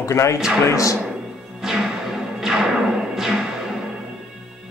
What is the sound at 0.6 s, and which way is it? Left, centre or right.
Speech, left.